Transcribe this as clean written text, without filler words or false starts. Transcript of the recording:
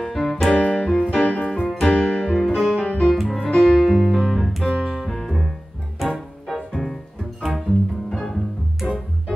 (no speech)